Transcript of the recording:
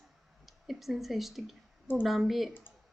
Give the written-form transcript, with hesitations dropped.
Hepsini seçtik. Buradan bir